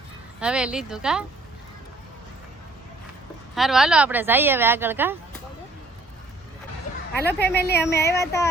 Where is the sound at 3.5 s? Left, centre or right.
Centre.